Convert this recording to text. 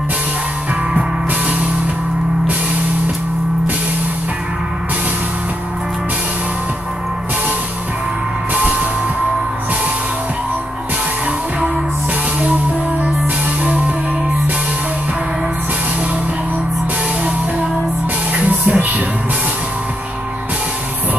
Concessions.